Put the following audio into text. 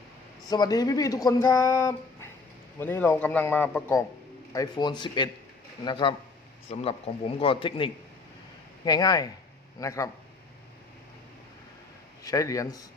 สวัสดีพี่ๆทุกคนครับ วันนี้เรากำลังมาประกอบ iPhone 11 นะครับสำหรับของผมก็เทคนิค ง่ายๆนะครับ ใช้เหรียญ